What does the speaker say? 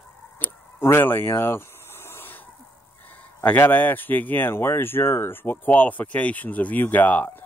Really, you know, I got to ask you again, where's yours? What qualifications have you got?